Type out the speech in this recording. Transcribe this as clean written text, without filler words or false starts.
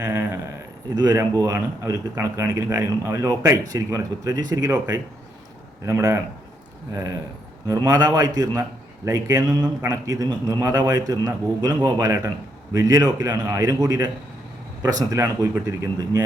ഇത് വരാൻ പോവുകയാണ്. അവർക്ക് കണക്ക് കാണിക്കലും കാര്യങ്ങളും അവർ ലോക്കായി. ശരിക്കും പറഞ്ഞാൽ പൃഥ്വിരാജ് ശരിക്കും ലോക്കായി. നമ്മുടെ നിർമ്മാതാവായി തീർന്ന ലൈക്കയിൽ നിന്നും കണക്ട് ചെയ്ത് നിർമ്മാതാവായി തീർന്ന ഗോകുലം ഗോപാലേട്ടൻ വലിയ ലോക്കിലാണ്, 1000 കോടിയുടെ പ്രശ്നത്തിലാണ് പോയിപ്പെട്ടിരിക്കുന്നത്. ഇനി.